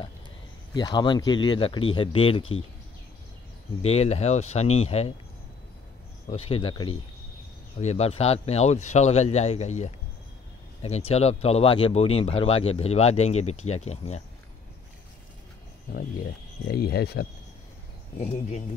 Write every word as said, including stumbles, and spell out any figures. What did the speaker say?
ये हवन के लिए लकड़ी है, बेल की बेल है और सनी है उसकी लकड़ी। अब ये बरसात में और सड़ गल जाएगा ये, लेकिन चलो अब तोड़वा के बोरी भरवा के भिजवा देंगे बिटिया के यहाँ। समझ गए, यही है सब, यही ज़िंदगी।